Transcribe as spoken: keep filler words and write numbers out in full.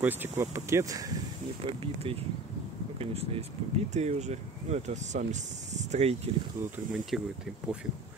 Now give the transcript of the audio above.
Такой стеклопакет не побитый. Ну, конечно, есть побитые уже. Но это сами строители, кто тут ремонтирует, им пофиг.